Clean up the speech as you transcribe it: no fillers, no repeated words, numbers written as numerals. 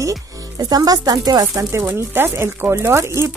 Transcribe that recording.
Están bastante, bastante bonitas el color y